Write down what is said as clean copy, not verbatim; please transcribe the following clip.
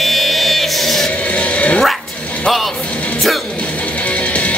Rat of Doom.